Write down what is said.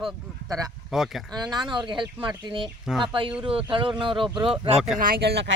ಹೋಗ್ತಾರ. ನಾನು ಅವ್ರಿಗೆ ಹೆಲ್ಪ್ ಮಾಡ್ತೀನಿ. ಪಾಪ ಇವರು ತಳೂರ್ನವ್ರು ಒಬ್ರು ರಾತ್ರಿ ನಾಯಿಗಳನ್ನ.